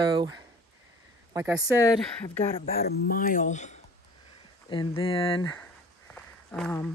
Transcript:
So, like I said, I've got about a mile, and then